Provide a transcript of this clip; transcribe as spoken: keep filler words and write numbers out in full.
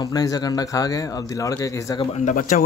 अपना हिस्सा का अंडा खा गए, अब दिलावर का एक हिस्सा का अंडा बचा हुआ।